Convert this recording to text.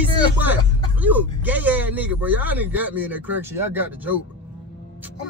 See, boy, you a gay ass nigga, bro. Y'all nigga got me in that crack shit. Y'all got the joke.